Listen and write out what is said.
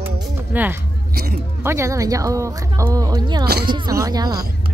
Nè. Ôi giờ là do ô ô nhiều là ô chết sao giờ là.